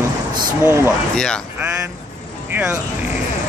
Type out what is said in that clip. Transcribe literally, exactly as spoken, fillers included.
Smaller. Yeah. And, you know,